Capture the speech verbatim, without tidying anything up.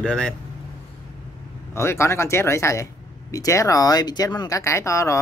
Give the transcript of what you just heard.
Đưa lên. Ủa, cái con này con chết rồi hay sao vậy? Bị chết rồi, bị chết mất cá cái to rồi.